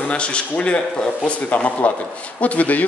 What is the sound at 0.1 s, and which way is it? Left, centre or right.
A man's voice, left.